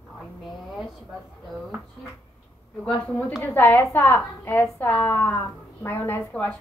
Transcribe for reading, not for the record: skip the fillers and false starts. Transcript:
Ó, e mexe bastante. Eu gosto muito de usar essa maionese que eu acho.